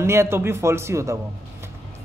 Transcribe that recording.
नहीं आया तो भी फॉल्स ही होता वो।